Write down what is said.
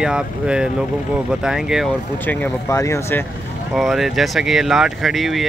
आप लोगों को बताएंगे और पूछेंगे व्यापारियों से। और जैसा कि ये लाट खड़ी हुई है।